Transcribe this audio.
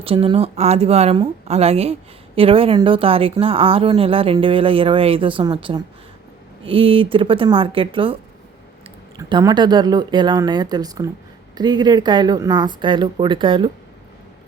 చందును ఆదివారము, అలాగే 22వ తారీఖున 6వ నెల 2025 సంవత్సరం. ఈ తిరుపతి మార్కెట్లో టమాటా ధరలు ఎలా ఉన్నాయో తెలుసుకుందాం. 3 గ్రేడ్ కాయలు, నాసుకాయలు, పొడికాయలు.